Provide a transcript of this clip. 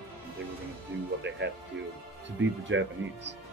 They were going to do what they had to do to beat the Japanese.